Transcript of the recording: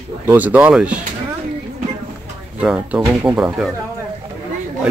12 dólares? Tá, então vamos comprar. Aí.